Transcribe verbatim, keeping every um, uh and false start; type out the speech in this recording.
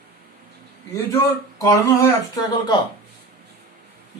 ये जो कॉर्नर है ऑब्स्टेकल का।